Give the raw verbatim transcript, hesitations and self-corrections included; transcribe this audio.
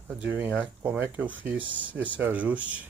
adivinhar como é que eu fiz esse ajuste.